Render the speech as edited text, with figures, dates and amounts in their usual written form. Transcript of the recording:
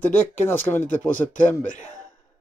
Vinterdäcken ska väl inte på september?